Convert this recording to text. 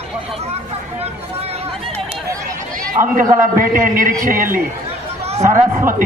ಅಂಕಗಳ ಬೇಟೆ ನಿರೀಕ್ಷೆಯಲ್ಲಿ ಸರಸ್ವತಿ.